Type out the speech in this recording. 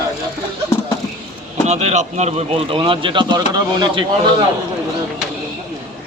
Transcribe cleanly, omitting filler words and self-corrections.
ওনাদের আপনার বলতে, ওনার যেটা দরকার হবে উনি ঠিক করে দেবেন।